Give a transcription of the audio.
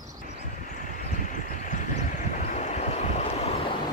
(no speech)